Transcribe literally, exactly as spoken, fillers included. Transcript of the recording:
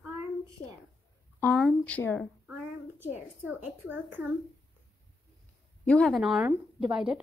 Armchair. Armchair. Armchair. So it will come. You have an arm divided.